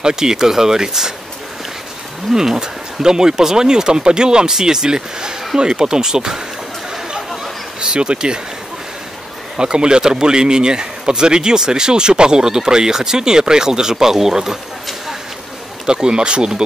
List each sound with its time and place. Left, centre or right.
0.0 s speech: right
2.3 s speech: centre
6.9 s chatter: centre
7.8 s speech: right
9.6 s speech: right
15.9 s speech: right